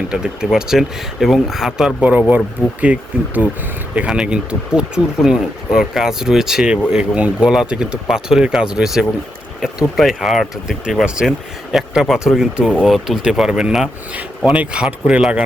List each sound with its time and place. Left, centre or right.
0.1 s speech: centre
2.0 s speech: right; by 10.8 s centre
10.8 s speech: centre